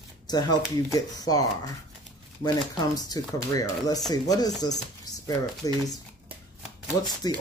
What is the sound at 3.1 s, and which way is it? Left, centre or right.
Speech, centre.